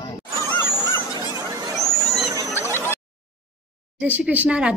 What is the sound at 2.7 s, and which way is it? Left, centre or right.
Music, right.